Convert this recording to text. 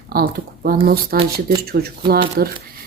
Altı kupa nostaljidir, çocuklardır.